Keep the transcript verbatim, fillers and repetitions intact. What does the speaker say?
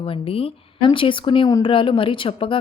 మనం చేసుకునే ఉండ్రాలు మరీ చప్పగా.